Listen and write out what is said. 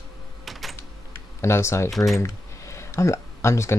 Another science room. I'm just going